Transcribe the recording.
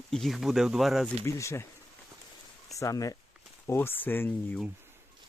Їх буде в два рази більше саме осенню.